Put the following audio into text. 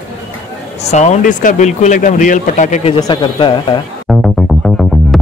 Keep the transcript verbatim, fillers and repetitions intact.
Sound इसका बिल्कुल एकदम रियल पटाखे के जैसा करता है।